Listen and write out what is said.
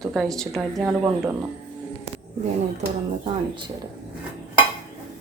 കഴിച്ചിട്ടോ. ഇത് ഞങ്ങൾ കൊണ്ടുവന്നു. ഇതിനെ തുറന്ന് കാണിച്ചു തരാം.